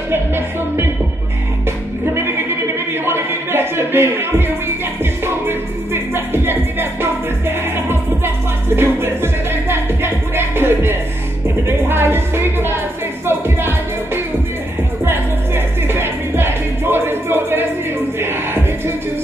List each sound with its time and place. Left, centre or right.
2.9 s music: right